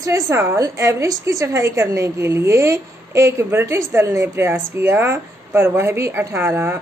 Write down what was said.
दूसरे साल एवरेस्ट की चढ़ाई करने के लिए एक ब्रिटिश दल ने प्रयास किया, पर वह भी 18